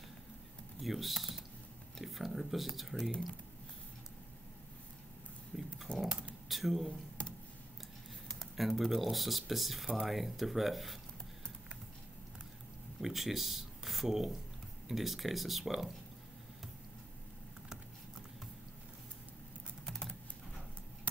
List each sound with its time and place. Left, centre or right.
0.8 s speech: centre
5.5 s a sound: centre
5.9 s a sound: left
6.5 s speech: centre
6.9 s computer keyboard: left
8.4 s speech: centre
13.0 s speech: centre
19.9 s typing: centre